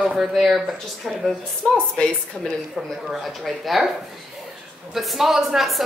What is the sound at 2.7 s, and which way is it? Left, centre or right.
A woman's voice, centre.